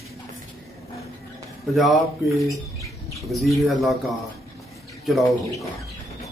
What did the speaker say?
पंजाब के वज़ीर आला का चुनाव होगा।